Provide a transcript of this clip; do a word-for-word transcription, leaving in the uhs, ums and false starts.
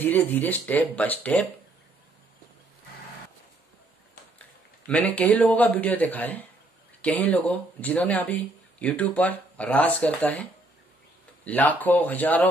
धीरे धीरे step by step. मैंने कई लोगों का वीडियो देखा है, कई लोगों जिन्होंने अभी यूट्यूब पर राज करता है, लाखों हजारों।